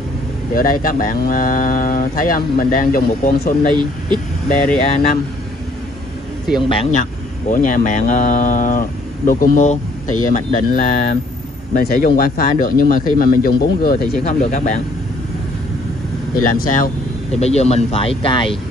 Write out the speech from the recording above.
Thì ở đây các bạn thấy không, mình đang dùng một con Sony Xperia 5 phiên bản Nhật của nhà mạng Docomo. Thì mặc định là mình sẽ dùng Wi-Fi được, nhưng mà khi mà mình dùng 4G thì sẽ không được các bạn. Thì làm sao? Thì bây giờ mình phải cài.